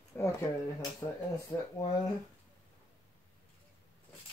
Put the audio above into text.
Okay, that's the instant one.